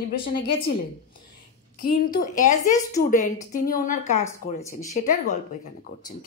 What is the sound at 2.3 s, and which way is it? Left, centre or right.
A woman's voice, left.